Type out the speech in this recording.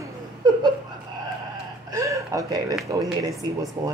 Okay, let's go ahead and see what's going